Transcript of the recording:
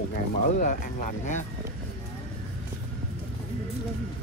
Ngày mở an lành ha.